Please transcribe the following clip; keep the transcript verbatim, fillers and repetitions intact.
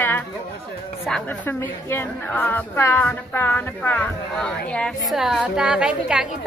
Sammen med familien og børn og børn og børn. Og ja, så der er rigtig gang i.